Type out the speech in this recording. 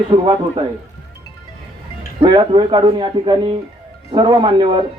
सुरुवात होत आहे. वेळात वेळ काढून या ठिकाणी सर्व मान्यवर.